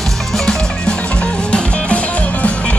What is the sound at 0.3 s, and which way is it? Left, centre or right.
Music, centre.